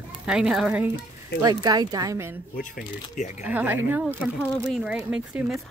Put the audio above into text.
I know, right? Hey, like Guy Diamond. Which fingers? Yeah, Guy Diamond. I know, from Halloween, right? Makes you miss